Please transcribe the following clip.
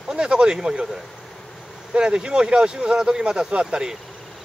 ほんでそこで紐拾うてない。でないと紐拾う仕草の時にまた座ったり。